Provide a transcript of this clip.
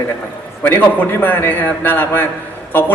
อกันใหม่ วันนี้ขอบคุณที่มานะครับ น่ารักมากขอบคุณ